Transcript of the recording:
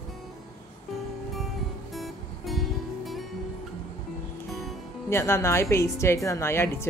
നന്നായി പേസ്റ്റായിട്ട് നന്നായി അടിച്ച്.